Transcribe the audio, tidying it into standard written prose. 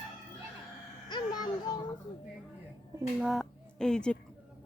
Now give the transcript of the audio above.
এগুলা এই যে।